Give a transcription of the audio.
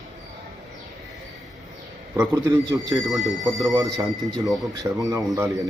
ప్రకృతి నుంచి వచ్చేటువంటి ఉపద్రవాలు శాంతించి లోకక్షేమంగా ఉండాలి అని.